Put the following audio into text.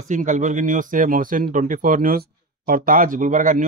Wasim Kalaburagi news से, Mohsin 24 news और ताज Gulbarga news.